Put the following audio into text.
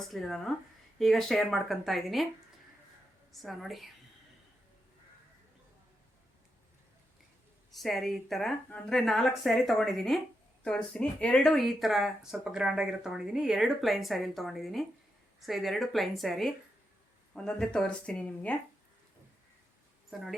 ತೋರಿಸ್ಲಿಲ್ಲ ನಾನು, ಈಗ ಶೇರ್ ಮಾಡ್ಕೊತಾ ಇದ್ದೀನಿ. ಸೊ ನೋಡಿ, ಸ್ಯಾರಿ ಈ ಥರ, ಅಂದರೆ 4 ಸ್ಯಾರಿ ತೊಗೊಂಡಿದ್ದೀನಿ, ತೋರಿಸ್ತೀನಿ. ಎರಡು ಈ ಥರ ಸ್ವಲ್ಪ ಗ್ರ್ಯಾಂಡಾಗಿರೋ ತೊಗೊಂಡಿದ್ದೀನಿ, ಎರಡು ಪ್ಲೈನ್ ಸ್ಯಾರಿಲಿ ತೊಗೊಂಡಿದ್ದೀನಿ. ಸೊ ಇದೆರಡು ಪ್ಲೈನ್ ಸ್ಯಾರಿ, ಒಂದೊಂದೇ ತೋರಿಸ್ತೀನಿ ನಿಮಗೆ. ಸೊ ನೋಡಿ.